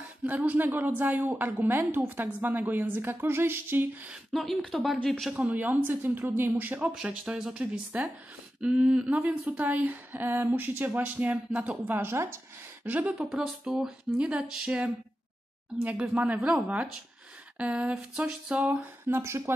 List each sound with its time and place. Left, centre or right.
0.2 s speech: right
4.3 s speech: centre
5.5 s speech: right
6.9 s speech: centre
9.5 s speech: right
12.0 s speech: right
12.8 s speech: right
13.4 s speech: centre
15.8 s speech: centre
19.0 s speech: right